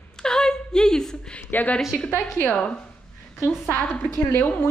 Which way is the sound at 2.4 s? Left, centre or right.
Left.